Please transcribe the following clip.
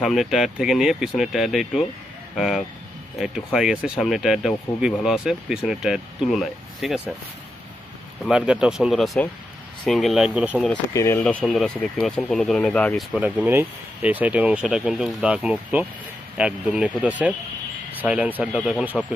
সামনের টায়ার থেকে নিয়ে পিছনের টায়ারটা একটু একটু ক্ষয় গেছে, সামনের টায়ারটাও খুবই ভালো আছে পিছনের টায়ার তুলনায়, ঠিক আছে। মাডগার্ডটাও সুন্দর আছে, সিঙ্গেল লাইটগুলো সুন্দর আছে, কেরিয়ালটাও সুন্দর আছে, দেখতে পাচ্ছেন কোনো ধরনের দাগ স্পট একদমই নেই। এই সাইডের অংশটা কিন্তু দাগ মুক্ত, একদম নিখুঁত আছে। সাইলেন্সারটাও দেখেন সব।